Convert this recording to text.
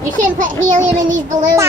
You shouldn't put helium in these balloons.